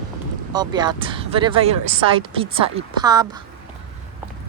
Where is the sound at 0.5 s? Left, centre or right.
Centre.